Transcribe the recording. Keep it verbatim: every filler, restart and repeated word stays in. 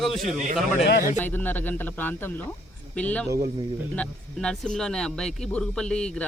ఐదున్నర గంటల ప్రాంతంలో బిల్లం న- నర్సింహులు అనే అబ్బాయికి బురుగుపల్లి గ్రా.